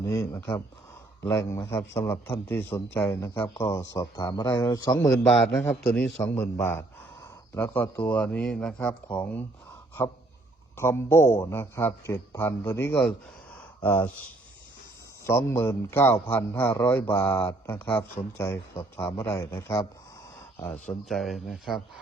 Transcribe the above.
นี้นะครับ แรงนะครับสำหรับท่านที่สนใจนะครับ ก็สอบถามมาได้20,000 บาทนะครับ ตัวนี้20,000 บาท แล้วก็ตัวนี้นะครับของครับ คอมโบนะครับ7,000ตัวนี้ก็29,500 บาทนะครับ สนใจสอบถามมาได้นะครับ สนใจนะครับ